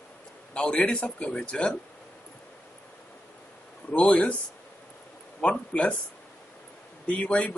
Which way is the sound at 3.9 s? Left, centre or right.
Left.